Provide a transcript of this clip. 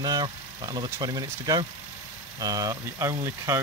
Now, about another 20 minutes to go. The only